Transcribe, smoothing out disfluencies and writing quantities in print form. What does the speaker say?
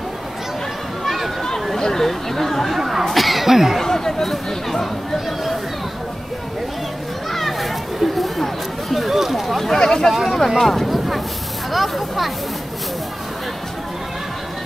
那个5块。